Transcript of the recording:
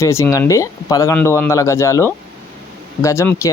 Facing అండి. 1100 గజాలు. గజం.